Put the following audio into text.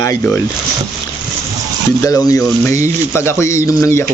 Idol. Yung dalawang yon, mahilig pag ako iinom ng Yakult.